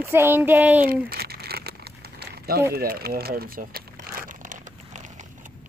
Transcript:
Insane Dane. Don't do that. He'll hurt himself.